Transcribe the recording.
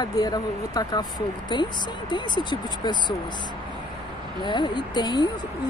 Vou tacar fogo. Tem sim, tem esse tipo de pessoas, né? E tem